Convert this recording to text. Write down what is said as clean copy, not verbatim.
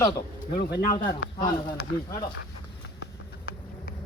તો. ભેળું કરીને આવતા રહો. હા, બે. હેડો.